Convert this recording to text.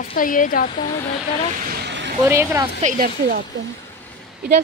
रास्ता ये जाता है इधर तरफ और एक रास्ता इधर से जाता है। इधर।